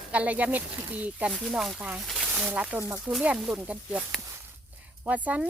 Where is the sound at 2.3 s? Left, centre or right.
Right.